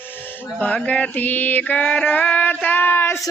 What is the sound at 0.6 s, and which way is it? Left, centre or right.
Mantra, left.